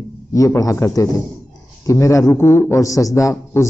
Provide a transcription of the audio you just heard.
ये पढ़ा करते थे कि मेरा रुकू और सजदा उस।